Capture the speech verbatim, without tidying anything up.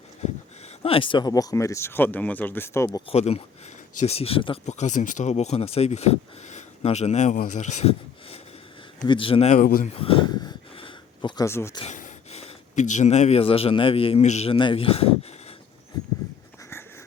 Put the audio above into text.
А і з цього боку ми рідше ходимо, ми завжди з того боку ходимо частіше. Так показуємо з того боку на цей бік, на Женеву. А зараз від Женеви будемо показувати. Під Женев'я, за Женев'я і між Женев'я.